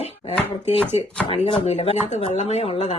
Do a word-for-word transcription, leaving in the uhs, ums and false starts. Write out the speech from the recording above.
വേറെ പ്രത്യേകിച്ച് പണികളൊന്നുമില്ല. അതിനകത്ത് വെള്ളമയം ഉള്ളതാണ്.